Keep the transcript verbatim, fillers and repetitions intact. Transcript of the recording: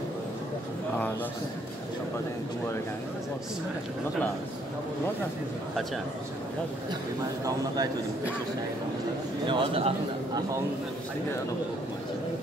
Sapa degan kim bor ekan? Nima qilamiz? Qachon? Man domlaga aytgandim, tekshirishni. Hozir ahvolni o'qimoqchi.